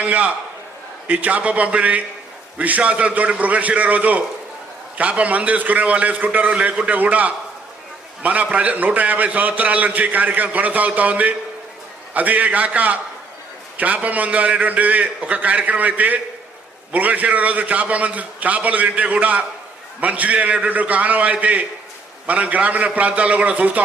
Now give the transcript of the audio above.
ఈ చేప పంపిణీ విశ్వాసంతో మృగశిర రోజు చేప మందు వేసుకునే వాళ్ళు వేసుకుంటారు, లేకుంటే కూడా మన 150 సంవత్సరాల నుంచి కార్యక్రమం కొనసాగుతూ ఉంది. అదే కాక చేప మందు అనేటువంటిది ఒక కార్యక్రమం అయితే మృగశిర రోజు చేపలు తింటే కూడా మంచిది అనేటువంటి ఒక ఆనవాయితీ మనం గ్రామీణ ప్రాంతాల్లో కూడా చూస్తూ.